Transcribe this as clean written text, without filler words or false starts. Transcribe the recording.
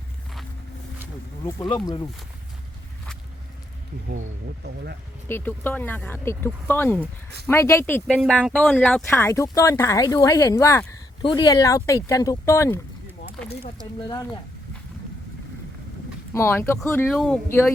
ลูกมันเริ่มเลยลุง โอ้โหโตแล้ว ติดทุกต้นนะคะ ติดทุกต้น ไม่ได้ติดเป็นบางต้น เราถ่ายทุกต้นถ่ายให้ดูให้เห็นว่า ทุเรียนเราติดกันทุกต้น หมอนต้นนี้ก็เต็มเลยนะเนี่ย หมอนก็ขึ้นลูกเยอะ